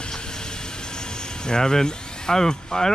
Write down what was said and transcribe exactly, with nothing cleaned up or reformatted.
Yeah, I haven't, I haven't, I